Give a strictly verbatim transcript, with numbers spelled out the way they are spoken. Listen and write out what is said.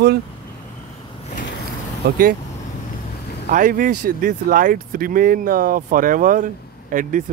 Okay, I wish these lights remain uh, forever at this.